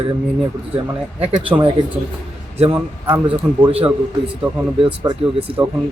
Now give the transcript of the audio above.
মেয়ে নিয়ে ঘুরতে যায়, মানে এক এক সময় এক একজন। যেমন আমরা যখন বরিশাল ঘুরতে গেছি তখন বেলস পার্কেও গেছি, তখন।